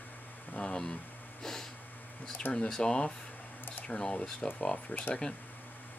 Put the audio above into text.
Let's turn this off. Let's turn all this stuff off for a second.